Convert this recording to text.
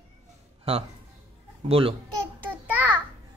हाँ, बोलो।